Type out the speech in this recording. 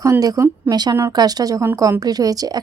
এখন দেখুন মেশানোর কাজটা যখন কমপ্লিট হয়েছে,